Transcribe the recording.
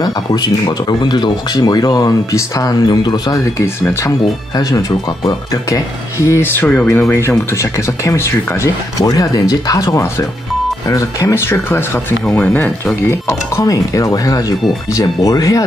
다 볼 수 있는 거죠. 여러분들도 혹시 뭐 이런 비슷한 용도로 써야 될 게 있으면 참고해주시면 좋을 것 같고요. 이렇게 History of Innovation부터 시작해서 Chemistry까지 뭘 해야 되는지 다 적어놨어요. 그래서 chemistry class 같은 경우에는 저기 upcoming이라고 해가지고 이제 뭘 해야